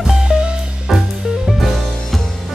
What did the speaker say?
(no speech)